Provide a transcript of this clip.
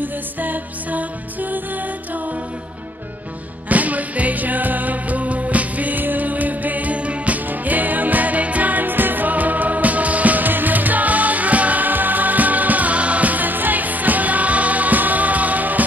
The steps up to the door, and with deja vu we feel we've been here many times before. In the dark room that takes so long.